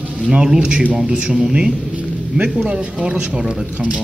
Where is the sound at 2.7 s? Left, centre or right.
Right.